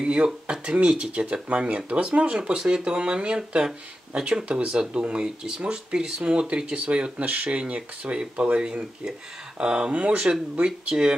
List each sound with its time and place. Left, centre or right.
0.0 s speech: right
10.6 s speech: right